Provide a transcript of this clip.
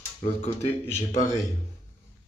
L'autre côté, j'ai pareil.